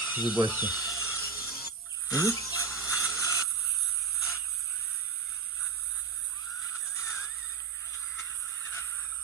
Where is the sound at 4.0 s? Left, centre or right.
Centre.